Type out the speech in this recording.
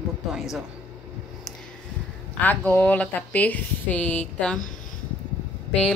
Botões, ó. A gola tá perfeita.